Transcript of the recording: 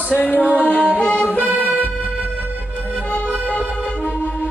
Señores.